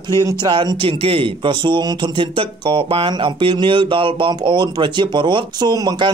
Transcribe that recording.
ភ្លៀងច្រើនជាងគេ។ ក្រសួងធនធានទឹកក៏បានអំពាវនាវដល់បងប្អូនប្រជាពលរដ្ឋសូមបង្កើន